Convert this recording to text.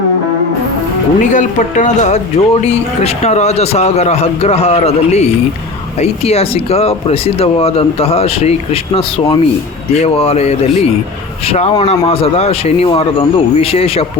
ಕುಣಿಗಲ್ ಪಟ್ಟಣದ ಜೋಡಿ ಕೃಷ್ಣರಾಜಸಾಗರ ಅಗ್ರಹಾರದಲ್ಲಿ ಐತಿಹಾಸಿಕ ಪ್ರಸಿದ್ಧವಾದಂತಹ ಶ್ರೀ ಕೃಷ್ಣಸ್ವಾಮಿ ದೇವಾಲಯದಲ್ಲಿ ಶ್ರಾವಣ ಮಾಸದ ಶನಿವಾರದಂದು ವಿಶೇಷ.